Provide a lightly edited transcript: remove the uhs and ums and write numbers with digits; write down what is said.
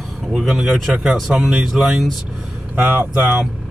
We're going to go check out some of these lanes out down.